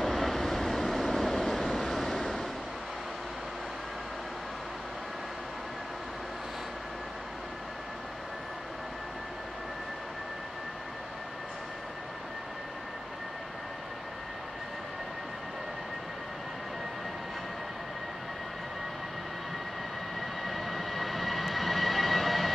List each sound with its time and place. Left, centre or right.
0.0 s vehicle: centre
20.2 s vehicle: centre